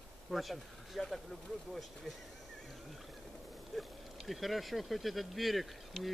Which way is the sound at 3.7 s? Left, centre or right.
Centre.